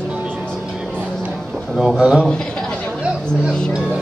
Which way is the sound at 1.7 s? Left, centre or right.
Centre.